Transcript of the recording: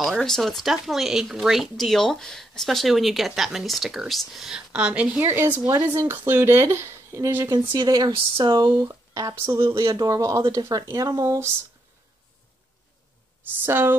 So it's definitely a great deal, especially when you get that many stickers. And here is what is included. And as you can see, they are so absolutely adorable. All the different animals. So,